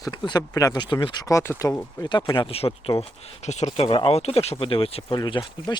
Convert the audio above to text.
Тут, ну, це понятно, що мілк шоколад, то і так понятно, що то щось сортове. А от тут, якщо подивитися по людях, тут бачите,